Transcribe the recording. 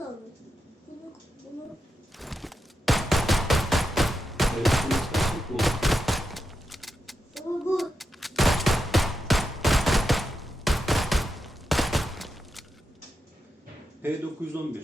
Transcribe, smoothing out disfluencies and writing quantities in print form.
Bunu. Bunu istersek bu olur. Baba bu. P911.